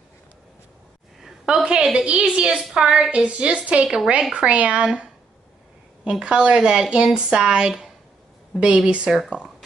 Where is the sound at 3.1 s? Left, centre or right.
Right.